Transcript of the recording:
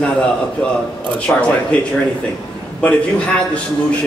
Not a Shark Tank pitch or anything, but if you had the solution.